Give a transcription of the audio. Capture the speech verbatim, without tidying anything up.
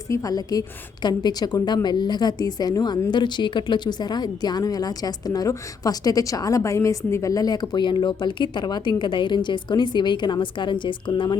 వాళ్ళకి కనిపించకుండా మెల్లగా తీశాను. అందరూ చీకట్లో చూసారా ధ్యానం ఎలా చేస్తున్నారు. ఫస్ట్ అయితే చాలా భయం వేసింది, వెళ్ళలేకపోయాను లోపలికి. తర్వాత ఇంకా ధైర్యం చేసుకొని శివయ్యకి నమస్కారం చేసుకుందామని.